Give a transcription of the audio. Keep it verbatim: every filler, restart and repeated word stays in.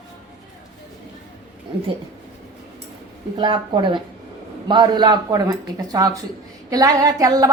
అంతే. ఇంక లాక్కోవడమే, బారు లాక్కోవడమే. ఇక సాక్స్ ఇలాగా తెల్ల.